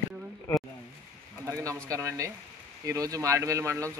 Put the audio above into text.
అందరికీ నమస్కారం అండి. ఈరోజు మారేడుమిల్లి మండలం.